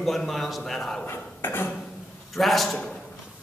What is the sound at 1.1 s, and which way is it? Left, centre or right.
Speech, left.